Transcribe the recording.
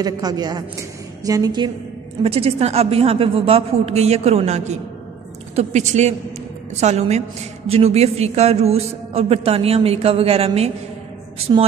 रखा गया है। यानी कि बच्चे, जिस तरह अब यहाँ पे वबा फूट गई है कोरोना की, तो पिछले सालों में जनूबी अफ्रीका, रूस और बरतानिया, अमेरिका वगैरह में स्मॉल।